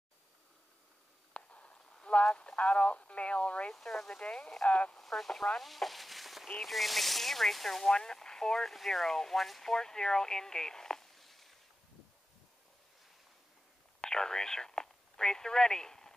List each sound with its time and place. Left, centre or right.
1.3 s radio: left
3.7 s speech: centre; by 4.9 s left
4.9 s speech: centre
5.7 s fowl: centre
6.6 s speech: centre
14.0 s telephone: centre